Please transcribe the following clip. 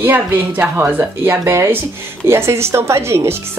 E a verde, a rosa e a bege, e essas estampadinhas, que